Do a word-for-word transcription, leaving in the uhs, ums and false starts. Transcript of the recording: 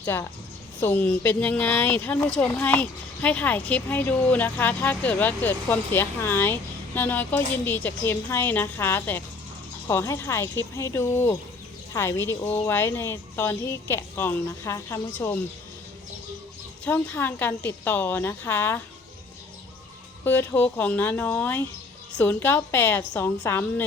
จะส่งเป็นยังไงท่านผู้ชมให้ให้ถ่ายคลิปให้ดูนะคะ ถ้าเกิดว่าเกิดความเสียหายนาน้อยก็ยินดีจะเคลมให้นะคะ แต่ ขอให้ถ่ายคลิปให้ดู ถ่ายวิดีโอไว้ในตอนที่แกะกล่องนะคะท่านผู้ชม ช่องทางการติดต่อนะคะ เบอร์โทรของน้าน้อย ศูนย์ เก้า แปด สอง สาม หนึ่ง